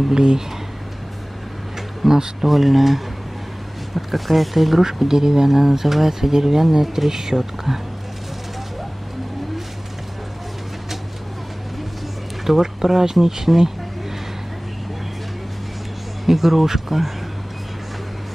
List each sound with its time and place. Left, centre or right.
0.1 s speech: right
2.0 s speech: centre
4.8 s speech: centre
12.4 s speech: centre
16.3 s speech: centre